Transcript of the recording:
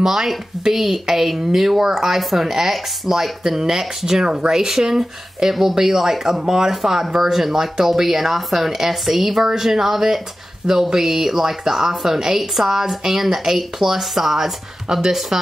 Might be a newer iPhone X, like the next generation. It will be like a modified version, like there'll be an iPhone SE version of it. There'll be like the iPhone 8 size and the 8 Plus size of this phone.